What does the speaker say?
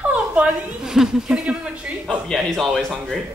Hello, buddy. Can I give him a treat? Oh yeah, he's always hungry.